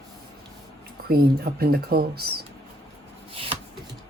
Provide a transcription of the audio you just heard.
Queen up in the close.